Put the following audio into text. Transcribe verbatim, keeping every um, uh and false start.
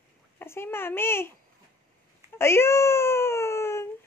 Asa yung mami? Ayun!